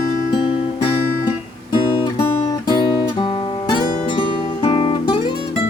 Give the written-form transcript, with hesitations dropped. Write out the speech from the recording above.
(no speech)